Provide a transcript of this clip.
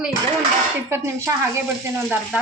ಇದು ಒಂದು 10-20 ನಿಮಿಷ ಹಾಗೆ ಬಿಡ್ತೀನಿ, ಒಂದು ಅರ್ಧ.